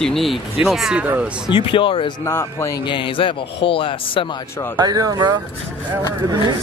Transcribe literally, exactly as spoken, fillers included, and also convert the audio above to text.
Unique. You don't see those. U P R is not playing games. They have a whole ass semi truck. How you doing, bro? Good to meet